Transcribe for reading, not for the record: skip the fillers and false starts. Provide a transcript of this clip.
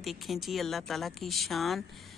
देखें जी अल्लाह ताला की शान।